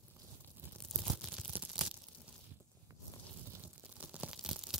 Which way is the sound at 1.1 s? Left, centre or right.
Centre.